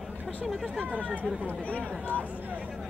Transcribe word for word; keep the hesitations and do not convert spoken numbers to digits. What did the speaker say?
Ma sì, ma te stai ancora a sentire quello che grida?